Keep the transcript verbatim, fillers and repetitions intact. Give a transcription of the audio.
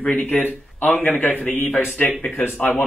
Really good. I'm gonna go for the Evo-Stik because I want